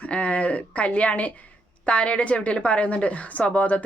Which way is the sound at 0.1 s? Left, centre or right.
Left.